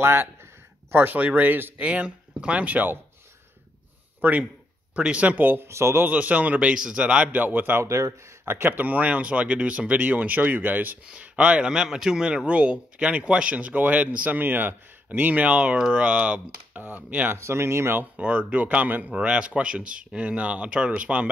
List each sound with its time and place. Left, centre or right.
0.0 s speech: right
0.9 s speech: right
4.2 s speech: right
5.7 s speech: right
6.0 s speech: right
7.3 s speech: right
7.8 s speech: right
8.5 s speech: right
8.8 s speech: right
11.7 s speech: centre; by 17.4 s right
17.4 s speech: right
18.1 s speech: right